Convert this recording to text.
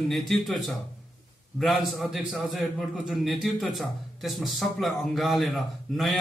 नेतृत्व छ, ब्रान्च अध्यक्ष अजय एडवर्डको जुन नेतृत्व छ, त्यसमा सबलाई अँगालेर नयाँ।